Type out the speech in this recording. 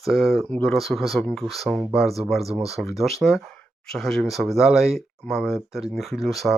U dorosłych osobników są bardzo, bardzo mocno widoczne. Przechodzimy sobie dalej. Mamy Pterinochilusa